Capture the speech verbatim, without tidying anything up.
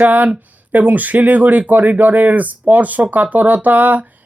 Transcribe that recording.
এবং শিলিগুড়ি করিডরের স্পর্শকাতরতা।